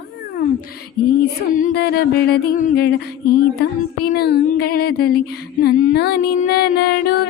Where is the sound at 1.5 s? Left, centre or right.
Left.